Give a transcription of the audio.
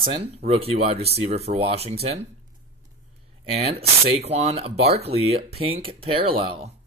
Rookie wide receiver for Washington. And Saquon Barkley, pink parallel.